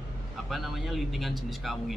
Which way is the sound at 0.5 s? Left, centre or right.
Centre.